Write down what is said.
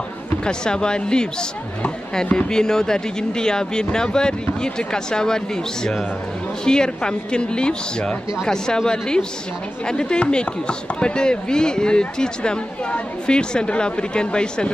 Cassava leaves. And we know that in India we never eat cassava leaves. Here pumpkin leaves, cassava leaves, and they make use. But we teach them feed Central African, buy Central.